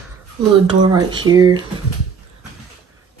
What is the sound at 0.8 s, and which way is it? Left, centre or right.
Speech, centre.